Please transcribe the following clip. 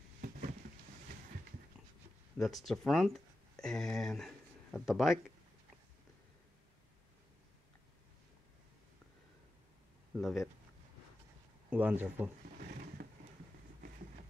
That's the front, and at the back, love it. Wonderful.